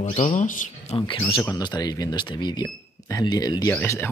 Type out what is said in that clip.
A todos, aunque no sé cuándo estaréis viendo este vídeo. El día es,